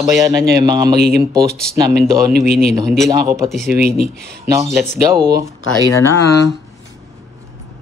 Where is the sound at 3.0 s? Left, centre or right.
Centre.